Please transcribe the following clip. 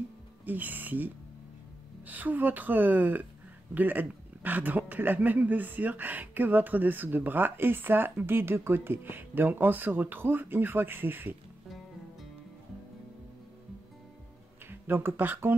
Ici, sous votre de la même mesure que votre dessous de bras, et ça des deux côtés. Donc on se retrouve une fois que c'est fait. Donc par contre,